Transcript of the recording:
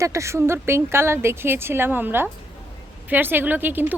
একটা সুন্দর pink colour দেখিয়েছিলাম আমরা। ফিয়ার্স, এগুলোকে কিন্তু